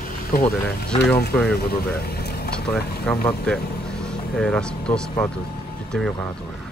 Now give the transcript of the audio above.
徒歩でね、14分いうことで、ちょっとね、頑張って、ラストスパート行ってみようかなと思います。